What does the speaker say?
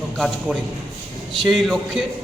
কাজ করে, সেই লক্ষ্যে।